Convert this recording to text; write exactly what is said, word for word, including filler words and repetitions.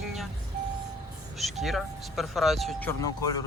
Шкіра з перфорацією чорного кольору.